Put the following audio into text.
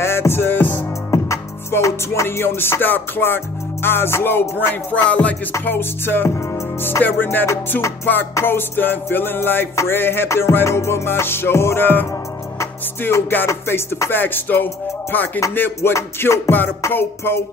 Matters. 420 on the stop clock. Eyes low, brain fried like it's poster. Staring at a Tupac poster and feeling like Fred Hampton right over my shoulder. Still gotta face the facts though. Pocket Nip wasn't killed by the popo.